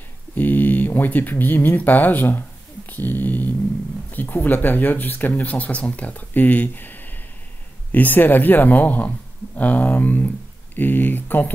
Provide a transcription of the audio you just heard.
Et ont été publiées 1000 pages qui couvrent la période jusqu'à 1964. Et c'est à la vie, à la mort. Et quand